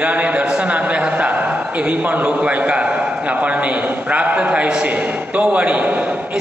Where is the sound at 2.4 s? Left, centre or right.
Right.